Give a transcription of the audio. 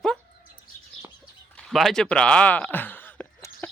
Bye చెప్పురా.